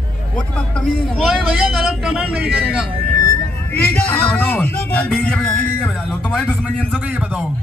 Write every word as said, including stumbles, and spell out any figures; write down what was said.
वो तो बदतमीजी। कोई भैया गलत कमेंट नहीं करेगा। ये तो बताओ, डीजे बजाने डीजे बजा लो, तुम्हारी दुश्मनी हमसे ये बताओ।